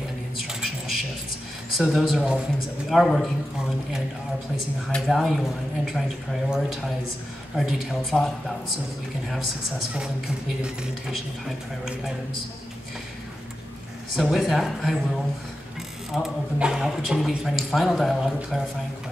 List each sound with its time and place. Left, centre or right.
0.4 s a sound: centre
1.8 s speech: centre
4.9 s speech: centre
10.6 s speech: centre
14.1 s speech: centre
16.1 s speech: centre